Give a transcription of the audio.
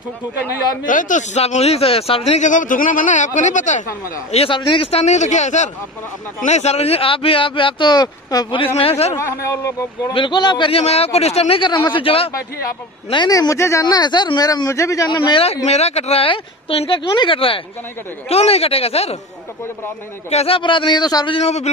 थूके नहीं आदमी। अरे तो सार्वजनिक जगह पर थूकना मना है, आपको नहीं पता है? ये सार्वजनिक स्थान नहीं है तो क्या है सर? नहीं सार्वजनिक, आप तो पुलिस में है सर। हमें और लोग बिल्कुल आप करिए, मैं आपको डिस्टर्ब नहीं कर रहा, मैं सिर्फ जवाब। बैठिए आप। नहीं, मुझे जानना है सर, मुझे भी जानना, मेरा कट रहा है तो इनका क्यों नहीं कट रहा है? उनका नहीं कटेगा। क्यों नहीं कटेगा सर? उनका कोई अपराध नहीं। कैसा अपराध नहीं है? तो सार्वजनिक।